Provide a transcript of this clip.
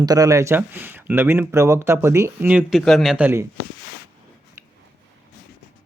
मंत्रालयाच्या नवीन प्रवक्तापदी नियुक्ती करण्यात आली.